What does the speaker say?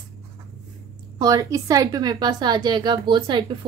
और इस साइड पे मेरे पास आ जाएगा, बोथ साइड पे।